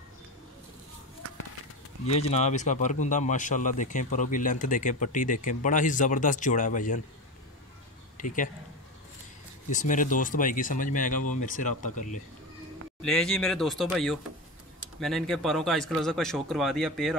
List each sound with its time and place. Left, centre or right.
2.0 s speech: centre
8.2 s a man's voice: left
9.7 s speech: left
13.0 s a man's voice: centre